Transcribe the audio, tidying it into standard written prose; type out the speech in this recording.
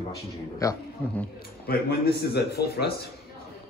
Combustion chamber. But when this is at full thrust,